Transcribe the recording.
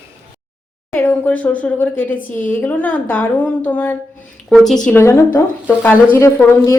এরকম করে সরু সরু করে কেটেছি। এগুলো না দারুণ তোমার কচি ছিল জানো তো। তো কালো জিরে ফোড়ন দিয়ে।